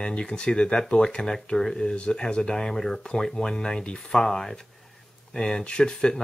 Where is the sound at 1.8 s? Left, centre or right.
Left.